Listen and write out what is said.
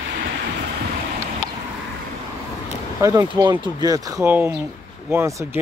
I don't want to get home once again.